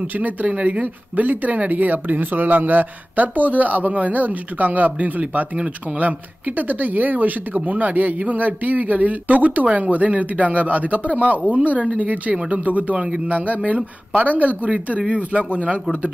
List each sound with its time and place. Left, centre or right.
0.1 s speech: right